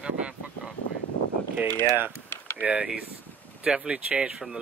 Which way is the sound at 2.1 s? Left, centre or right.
Left.